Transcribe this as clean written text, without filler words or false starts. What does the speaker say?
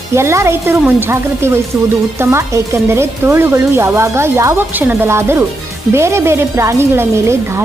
ಎಲ್ಲ ರೈತರು ಮುಂಜಾಗ್ರತೆ ವಹಿಸುವುದು ಉತ್ತಮ. ಏಕೆಂದರೆ ತೋಳುಗಳು ಯಾವಾಗ ಯಾವ ಕ್ಷಣದಲ್ಲಾದರೂ ಬೇರೆ ಬೇರೆ ಪ್ರಾಣಿಗಳ ಮೇಲೆ ದಾಳಿ.